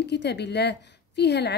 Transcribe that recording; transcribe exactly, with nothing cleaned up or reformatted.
كتاب الله فيها.